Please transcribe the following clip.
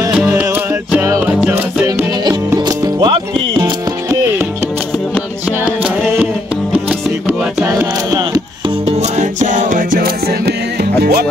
Wacha wacha waseme. Wapi? Hey. Watasema mchana, usiku watalala. Wacha wacha waseme. Wapi?